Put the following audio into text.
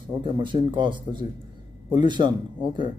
Okay, machine cost तशी, pollution, okay.